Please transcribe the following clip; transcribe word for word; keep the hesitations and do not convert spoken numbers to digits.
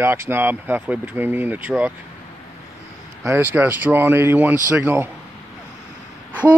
Oxnob halfway between me and the truck. I just got a strong eighty-one signal. Whew.